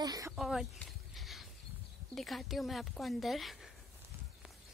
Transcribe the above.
और दिखाती हूँ मैं आपको अंदर।